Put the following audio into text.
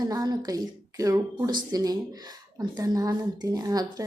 ನಾನು ಕೈ ಕೂಡಿಸ್ತೀನಿ ಅಂತ ನಾನು ಅಂತೀನಿ. ಆದರೆ.